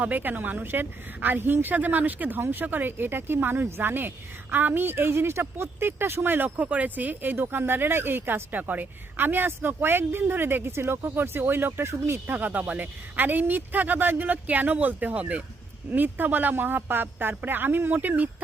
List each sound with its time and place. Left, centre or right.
0.0 s a woman's voice: right
8.5 s speech: right
11.2 s speech: right
11.9 s speech: right
12.3 s a woman's voice: right
15.9 s speech: right
17.9 s a woman's voice: right